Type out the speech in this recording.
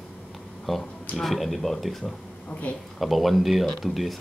Huh? You feed antibiotics. Huh? Okay. About 1 day or 2 days.